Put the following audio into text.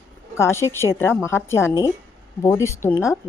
కాశీక్షేత్ర మహత్యాన్ని బోధిస్తున్న.